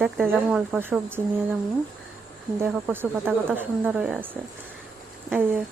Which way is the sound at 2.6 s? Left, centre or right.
Centre.